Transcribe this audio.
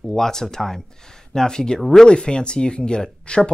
lots of time. Now, if you get really fancy, you can get a triple